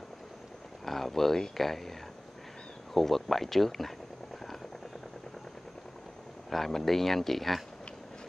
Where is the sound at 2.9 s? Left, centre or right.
Centre.